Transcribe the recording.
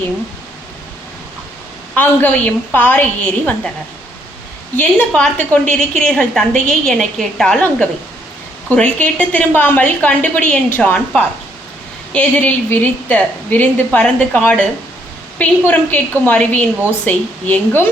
அங்கவையும் பாறை ஏறி வந்தனர். என்ன பார்த்து கொண்டிருக்கிறீர்கள் தந்தையே என கேட்டாள் அங்கவை. குரல் கேட்டு திரும்பாமல் கண்டுபிடி என்றான் பாரி. எதிரில் விரிந்து பரந்து காடு, பின்புறம் கேட்கும் அருவியின் ஓசை, எங்கும்.